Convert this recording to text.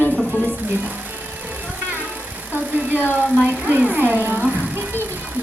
보겠습니다. 저 드디어 마이크 있어요.